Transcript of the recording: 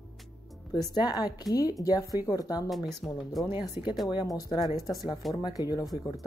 Pues ya aquí ya fui cortando mis molondrones, así que te voy a mostrar, esta es la forma que yo lo fui cortando.